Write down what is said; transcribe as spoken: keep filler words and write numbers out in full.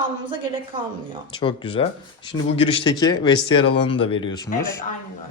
Almamıza gerek kalmıyor. Çok güzel. Şimdi bu girişteki vestiyer alanını da veriyorsunuz. Evet, aynen öyle.